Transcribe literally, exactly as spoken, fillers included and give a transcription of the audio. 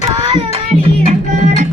போதுமடி.